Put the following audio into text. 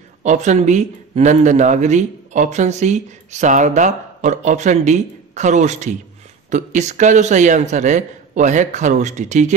Option B Nandnagari, option C Sharda और option D Kharoshthi. तो इसका जो सही आंसर है वह है खरोष्ठी, ठीक है।